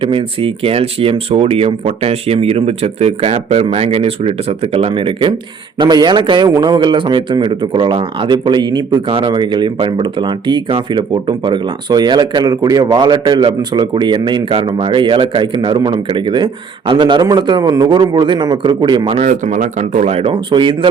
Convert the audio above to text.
Vitamin C, calcium, sodium, potassium, இரும்பு சத்து, copper, manganese உள்ளிட்ட சத்துக்கள் எல்லாமே இருக்குது. நம்ம ஏலக்காயை உணவுகளில் சமைத்தும் எடுத்துக்கொள்ளலாம். அதே போல் இனிப்பு கார வகைகளையும் பயன்படுத்தலாம். டீ காஃபியில் போட்டும் பருகலாம். ஸோ ஏலக்காயில் இருக்கக்கூடிய வாலட்டைல் அப்படின்னு சொல்லக்கூடிய எண்ணெயின் காரணமாக ஏலக்காய்க்கு நறுமணம் கிடைக்குது. அந்த நறுமணத்தை நம்ம நுகரும் பொழுது நமக்கு இருக்கக்கூடிய மன அழுத்தம் எல்லாம் கண்ட்ரோல் ஆகிடும். ஸோ இந்த